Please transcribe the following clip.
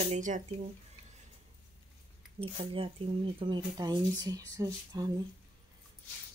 चले जाती हूँ, निकल जाती हूँ मैं तो मेरे टाइम से संस्था में।